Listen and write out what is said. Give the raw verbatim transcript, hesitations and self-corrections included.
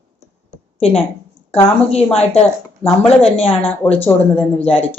പിന്നെ കാമുകിയുമായിട്ട് നമ്മൾ തന്നെയാണ് ഒളിച്ചോടുന്നതെന്ന് വിചാരിക്കുക.